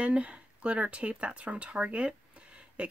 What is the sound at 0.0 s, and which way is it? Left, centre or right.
Speech, right.